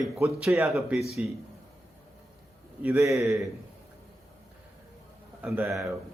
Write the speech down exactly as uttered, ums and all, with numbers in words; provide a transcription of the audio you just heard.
கொச்சையாக பேசி, இதே அந்த.